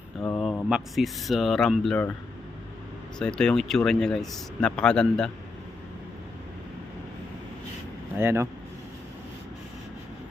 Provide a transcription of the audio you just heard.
Maxxis Rambler. So ito yung itsura niya, guys. Napakaganda. Ayan oh.